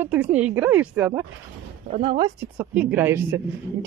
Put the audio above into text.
Ты с ней играешься, она ластится, ты играешься.